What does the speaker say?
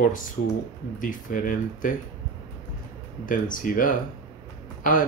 Por su diferente densidad.